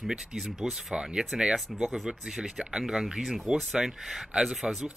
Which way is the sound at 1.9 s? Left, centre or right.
Centre.